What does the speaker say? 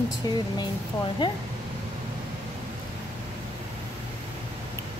To the main floor here.